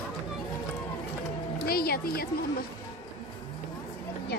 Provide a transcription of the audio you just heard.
እያት እያት ማማ።